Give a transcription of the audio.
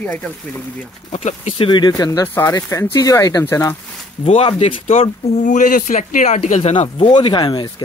Items मिलेगी भैया। मतलब इस वीडियो के अंदर सारे फैंसी जो आइटम्स है ना वो आप देख सकते हो, और पूरे जो सिलेक्टेड आर्टिकल्स है ना वो दिखाए हुए हैं इसके।